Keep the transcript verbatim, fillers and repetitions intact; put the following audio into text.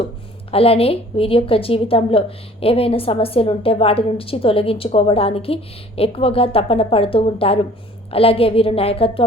అలానే వీరి యొక్క జీవితంలో ఏవైనా సమస్యలు ఉంటే వాటి నుంచి తొలగించుకోవడానికి ఎక్కువగా తపన పడుతూ ఉంటారు. అలాగే వీరు నాయకత్వ.